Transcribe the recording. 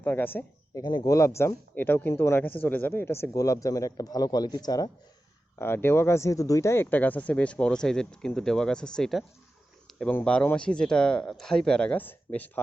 আপনার কাছে। এখানে গোলাপ জাম, এটাও কিন্তু ওনার কাছে চলে যাবে। এটা হচ্ছে গোলাপ জামের একটা ভালো কোয়ালিটির চারা। আর ডেওয়া গাছ যেহেতু দুইটাই, একটা গাছ আছে বেশ বড় সাইজের, কিন্তু ডেওয়া গাছ হচ্ছে এটা। এবং 12 মাসি যেটা থাই পেয়ারা গাছ, বেশ।